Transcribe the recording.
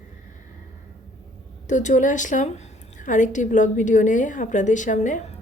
তো চলে আসলাম আরেকটি ব্লগ ভিডিও নিয়ে আপনাদের সামনে।